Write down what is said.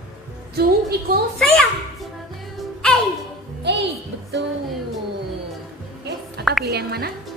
2 equals? Saya. 8. 8, betul. Oke, kakak pilih yang mana?